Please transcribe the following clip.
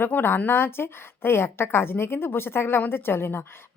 রকম রান্না আছে, তাই একটা কাজ নিয়ে কিন্তু বসে থাকলে আমাদের চলে না।